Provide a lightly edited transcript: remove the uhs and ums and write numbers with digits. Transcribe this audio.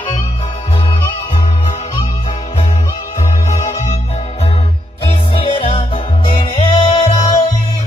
Quisiera tener.